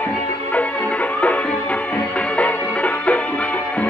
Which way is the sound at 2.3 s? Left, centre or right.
Left.